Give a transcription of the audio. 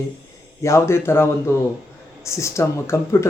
ಯಾವುದೇ ಥರ ಒಂದು ಸಿಸ್ಟಮ್ ಕಂಪ್ಯೂಟರ್.